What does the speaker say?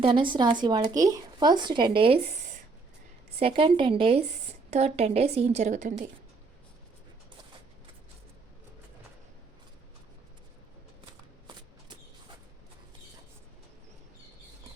ధనుసు రాశి వాళ్ళకి first 10 days, second 10 days, third 10 days ఏం జరుగుతుంది?